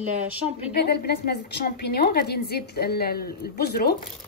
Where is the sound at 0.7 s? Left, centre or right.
Left.